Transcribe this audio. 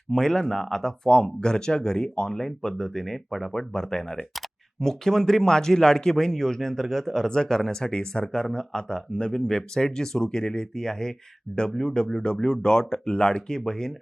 महिलांना आता फॉर्म घरच्या घरी ऑनलाईन पद्धतीने पटापट भरता येणार आहे. मुख्यमंत्री माझी लाडकी बहीण योजनेअंतर्गत अर्ज करण्यासाठी सरकारनं आता नवीन वेबसाईट जी सुरू केलेली आहे ती आहे www.ladkibahin.